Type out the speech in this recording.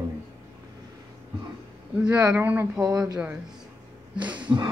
Yeah, don't apologize.